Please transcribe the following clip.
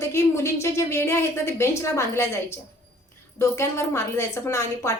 की मुलींच्या ज्या वेण्या आहेत ना, ते बेंचला बांधल्या जायच्या, डोक्यांवर मारलं जायचं पण आणि पाठ.